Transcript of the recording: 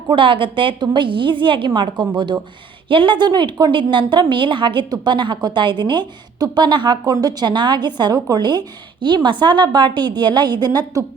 ಕೂಡ ಆಗುತ್ತೆ, ತುಂಬ ಈಸಿಯಾಗಿ ಮಾಡ್ಕೊಬೋದು. ಎಲ್ಲದನ್ನು ಇಟ್ಕೊಂಡಿದ್ದ ನಂತರ ಮೇಲೆ ಹಾಗೆ ತುಪ್ಪನ ಹಾಕೋತಾ ಇದ್ದೀನಿ. ತುಪ್ಪನ ಹಾಕ್ಕೊಂಡು ಚೆನ್ನಾಗಿ ಸರ್ವ್ಕೊಳ್ಳಿ. ಈ ಮಸಾಲ ಬಾಟಿ ಇದೆಯಲ್ಲ, ಇದನ್ನು ತುಪ್ಪ.